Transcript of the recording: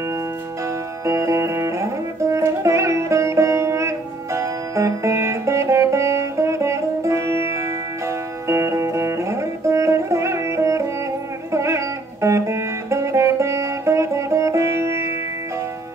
(no speech)